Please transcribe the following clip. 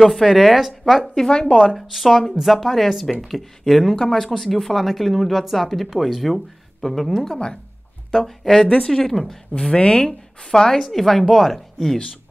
Oferece, vai e vai embora, some, desaparece bem, porque ele nunca mais conseguiu falar naquele número do WhatsApp depois, viu? Nunca mais. Então, é desse jeito mesmo. Vem, faz e vai embora. Isso.